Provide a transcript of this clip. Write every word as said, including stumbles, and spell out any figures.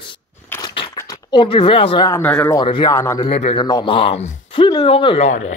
Und diverse andere Leute, die einen an die Lippe genommen haben. Viele junge Leute.